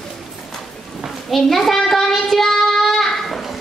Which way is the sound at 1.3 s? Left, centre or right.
Centre.